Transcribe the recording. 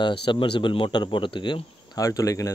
Submersible motor போடுறதுக்கு ஆழ்துளை கிணறு.